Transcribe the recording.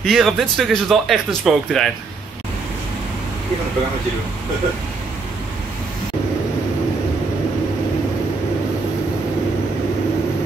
Hier op dit stuk is het al echt een spooktrein. Even een programmaatje doen.